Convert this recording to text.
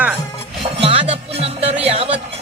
ಮಾದಪ್ಪನ ನಂಬ್ದವ್ರು ಯಾವತ್ತೂ.